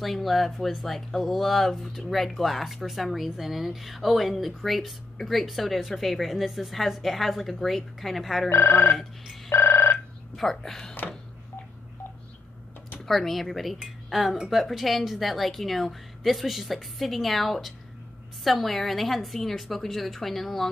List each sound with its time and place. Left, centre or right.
0.0 s speech: centre
8.5 s speech: left
9.5 s a sound: left
10.3 s a woman's voice: centre
13.0 s speech: centre